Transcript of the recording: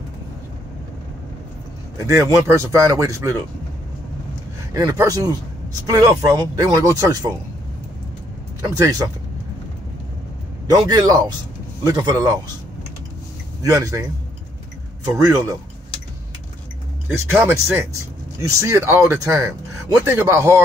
And then one person find a way to split up. And then the person who's split up from them, they want to go search for them. Let me tell you something. Don't get lost looking for the lost. You understand? For real though. It's common sense. You see it all the time. One thing about hard